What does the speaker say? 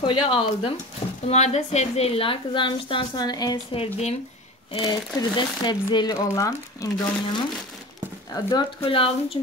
Koli aldım. Bunlar da sebzeliler. Kızarmıştan sonra en sevdiğim türü de sebzeli olan Indomie'nin. 4 koli aldım çünkü.